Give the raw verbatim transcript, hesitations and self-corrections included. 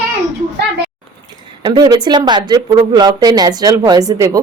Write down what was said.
আমি ভেবেছিলাম বার্থডে পুরো ব্লগটাই ন্যাচারাল ভয়েসে দেবো।